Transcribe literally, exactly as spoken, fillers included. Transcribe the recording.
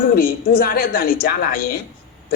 မှုတွေပူဆာတဲ့အသံတွေကြားလာရင်။